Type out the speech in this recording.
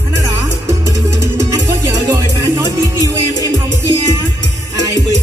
Anh nói rõ. Anh có vợ rồi mà anh nói tiếng yêu em không cha. 20.